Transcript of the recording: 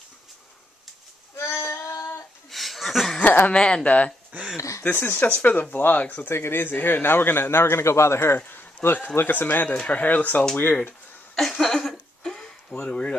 Amanda. This is just for the vlog, so take it easy. Here, now we're gonna go bother her. Look at Amanda. Her hair looks all weird. What a weirdo.